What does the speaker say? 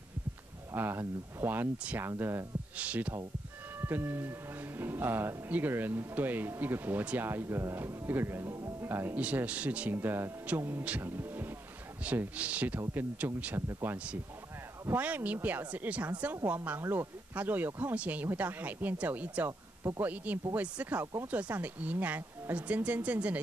很顽强的石头，跟一个人对一个国家、一个人一些事情的忠诚，是石头跟忠诚的关系。黄耀明表示，日常生活忙碌，他若有空闲也会到海边走一走，不过一定不会思考工作上的疑难，而是真真正正的。